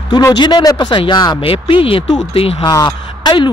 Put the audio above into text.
သူလိုချင်တဲ့လည်းပိုက်ဆံရရမယ်။ပြီးရင်သူ့အသင်းဟာအဲ့လူ